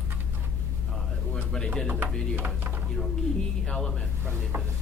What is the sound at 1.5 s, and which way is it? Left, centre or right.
Speech, centre.